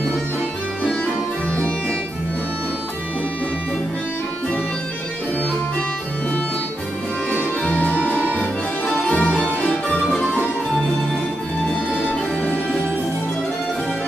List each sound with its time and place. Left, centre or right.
7.7 s music: left